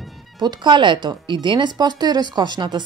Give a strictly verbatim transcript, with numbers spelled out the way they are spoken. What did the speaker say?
Под калето и денес постои раскошната.